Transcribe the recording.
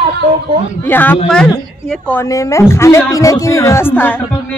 यहाँ पर ये कोने में खाने पीने की भी व्यवस्था है।